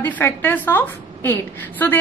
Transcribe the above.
The factors of 8. So